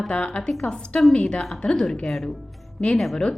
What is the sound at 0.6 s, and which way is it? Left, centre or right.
A woman's voice, left.